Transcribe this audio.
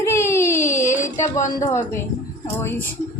এইটা বন্ধ হবে ওই।